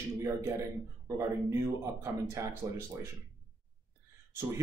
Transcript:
We are getting regarding new upcoming tax legislation. So